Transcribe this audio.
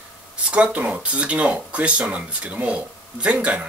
スクワットの続きのクエスチョンなんですけども、前回の